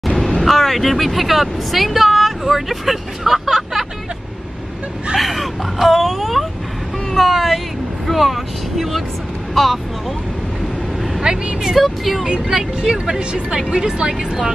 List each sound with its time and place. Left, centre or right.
0.4 s speech: centre
5.1 s speech: centre
11.3 s speech: right
11.7 s speech: centre
12.3 s speech: right